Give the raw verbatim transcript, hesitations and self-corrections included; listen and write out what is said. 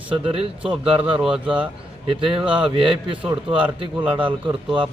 सदरील चोपदार दरवाजा इथे V I P सोडतो, आर्थिक उलाढाल करतो.